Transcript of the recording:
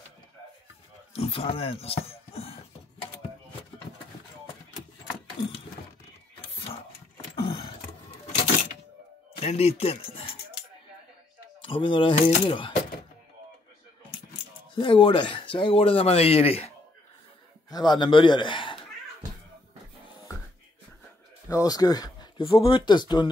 Vad fan är det någonstans? Fan. En liten. Har vi några här inne då? Så här går det. Så här går det när man är girig. Här var den började. Du får gå ut en stund.